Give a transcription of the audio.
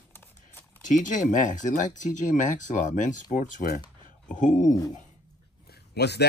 TJ Maxx. They like TJ Maxx a lot. Men's sportswear. Ooh. What's that?